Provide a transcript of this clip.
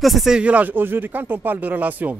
Que c'est ces villages aujourd'hui, quand on parle de relations.